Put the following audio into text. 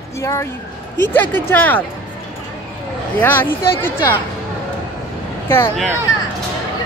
Yeah, he did a good job. Yeah, he did a good job. Okay. Yeah.